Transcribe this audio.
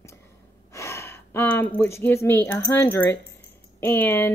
Which gives me 100. And